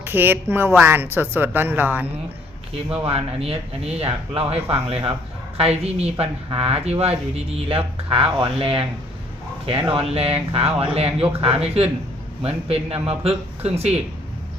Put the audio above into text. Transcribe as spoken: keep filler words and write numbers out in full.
เคสเมื่อวานสดๆร้อน อืมเคสเมื่อวานอันนี้อันนี้อยากเล่าให้ฟังเลยครับ ใครที่มีปัญหาที่ว่าอยู่ดีๆ แล้วขาอ่อนแรง แขนอ่อนแรง ขาอ่อนแรงยกขาไม่ขึ้น เหมือนเป็นอัมพฤกษ์ครึ่งซีก